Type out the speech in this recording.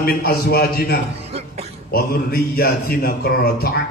Min azwajina wa dzurriyyatina qurrata.